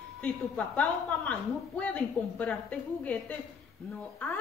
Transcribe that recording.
Si tu papá o mamá no pueden comprarte juguetes, no.